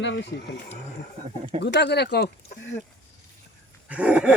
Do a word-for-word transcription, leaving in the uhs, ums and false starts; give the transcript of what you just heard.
না বেশি গুতা করে কও।